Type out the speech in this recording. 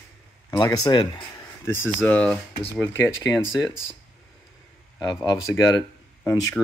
And like I said, this is where the catch can sits. I've obviously got it unscrewed.